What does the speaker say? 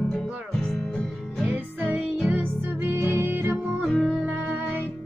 Chorus. Yes, I used to be the moonlight.